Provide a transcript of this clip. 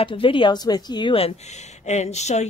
Type of videos with you and show